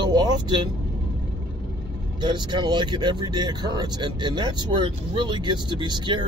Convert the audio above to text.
So often that it's kind of like an everyday occurrence. And that's where it really gets to be scary.